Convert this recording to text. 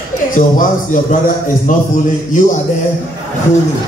So once your brother is not fooling, you are there fooling.